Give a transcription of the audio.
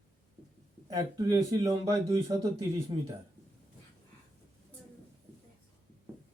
একটি রশি লম্বায় 230 মিটার।